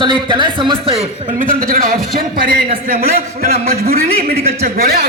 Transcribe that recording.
त्याला समजतंय, पण मित्रांनो, त्याच्याकडे ऑप्शन पर्याय नसल्यामुळे त्याला मजबुरीने मेडिकलच्या गोळ्या.